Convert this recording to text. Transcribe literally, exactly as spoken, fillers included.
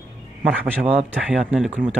مرحبا شباب، تحياتنا لكل.